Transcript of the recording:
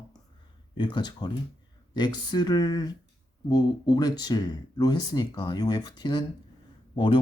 여기까지 거리. X를 뭐 5분의 7로 했으니까 요 FT는 뭐 어려운.